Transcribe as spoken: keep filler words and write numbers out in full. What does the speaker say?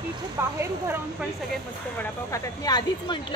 इथे बाहेर उभं राहून पण सगळे मस्त वडापाव खातात. मी आधीच म्हटलं.